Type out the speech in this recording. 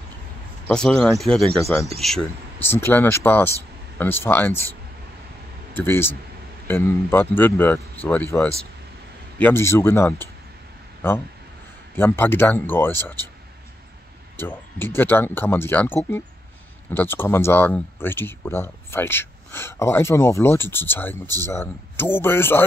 Was soll denn ein Querdenker sein, bitteschön? Das ist ein kleiner Spaß eines Vereins gewesen. In Baden-Württemberg, soweit ich weiß. Die haben sich so genannt. Ja? Die haben ein paar Gedanken geäußert. So, die Gedanken kann man sich angucken und dazu kann man sagen, richtig oder falsch. Aber einfach nur auf Leute zu zeigen und zu sagen, du bist ein